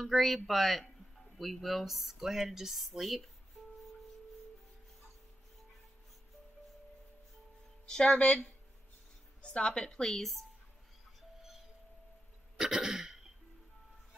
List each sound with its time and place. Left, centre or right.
0.0 s speech: centre
7.8 s speech: centre
9.4 s a woman's voice: centre
9.8 s a woman's voice: centre
11.1 s music: centre
12.5 s throat clearing: centre